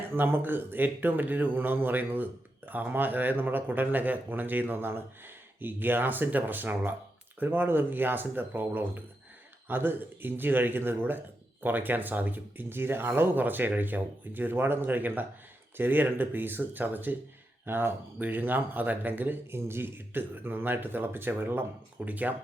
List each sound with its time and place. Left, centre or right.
0.2 s speech: right